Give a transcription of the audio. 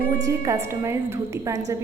ও যে কাস্টমাইজ ধুতি পাঞ্জাবি।